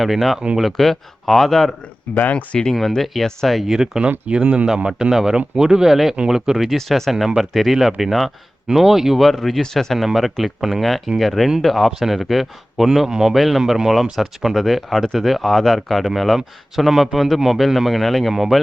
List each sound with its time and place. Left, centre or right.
0.0 s speech: centre
2.1 s speech: left
2.5 s speech: centre
3.2 s speech: centre
3.7 s speech: centre
4.3 s speech: right
6.7 s speech: centre
9.3 s speech: centre
11.9 s speech: centre
13.3 s speech: centre
13.6 s speech: centre